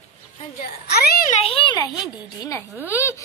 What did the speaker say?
अरे नहीं नहीं दीदी नहीं।